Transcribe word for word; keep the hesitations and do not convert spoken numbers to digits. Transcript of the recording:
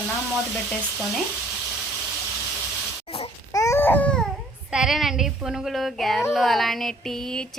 మూత పెట్టేసుకొని. సరేనండి, పునుగులు, గారెలు, అలానే టీ.